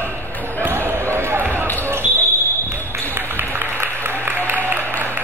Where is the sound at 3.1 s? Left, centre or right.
Right.